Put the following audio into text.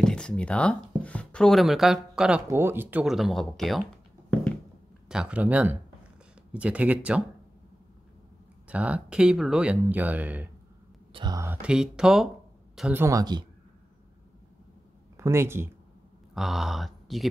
됐습니다. 프로그램을 깔았고 이쪽으로 넘어가 볼게요. 자, 그러면 이제 되겠죠? 자, 케이블로 연결. 자, 데이터 전송하기, 보내기. 아, 이게.